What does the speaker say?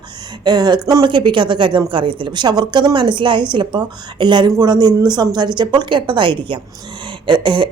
നമ്മൾ കേൾപ്പിക്കാത്ത കാര്യം നമുക്കറിയത്തില്ല. പക്ഷെ അവർക്കത് മനസ്സിലായി. ചിലപ്പോൾ എല്ലാവരും കൂടെ നിന്ന് സംസാരിച്ചപ്പോൾ കേട്ടതായിരിക്കാം.